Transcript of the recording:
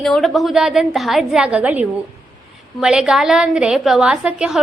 ನೋಡಬಹುದಾದಂತಹ ಜಾಗಗಳಿವು. ಮಳೆಗಾಲ ಅಂದರೆ ಪ್ರವಾಸಕ್ಕೆ.